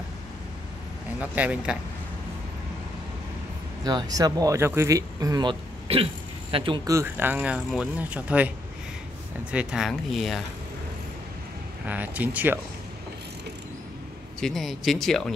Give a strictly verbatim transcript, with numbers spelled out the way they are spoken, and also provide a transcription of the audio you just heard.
Đấy, Lotte bên cạnh. Rồi, sơ bộ cho quý vị một căn chung cư đang muốn cho thuê. Thuê tháng thì à, chín triệu, chín chín triệu nhỉ.